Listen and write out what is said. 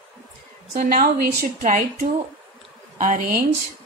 So now we should try to arrange.